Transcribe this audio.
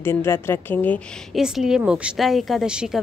दिन व्रत रखेंगे, इसलिए मोक्षदा एकादशी का।